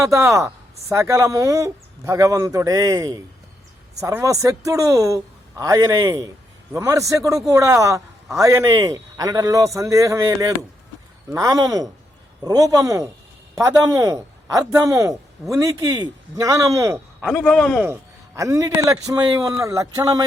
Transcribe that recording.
సకలము భగవంతుడే, సర్వశక్తుడు ఆయనే, విమర్శకుడు కూడా ఆయనే అనడంలో సందేహమే లేదు. నామము, రూపము, పదము, అర్థము, ఉనికి, జ్ఞానము, అనుభవము అన్నిటి లక్షణమై.